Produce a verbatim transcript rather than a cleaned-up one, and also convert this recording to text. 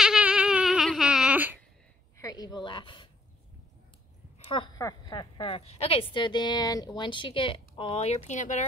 Her evil laugh. Okay, so then once you get all your peanut butter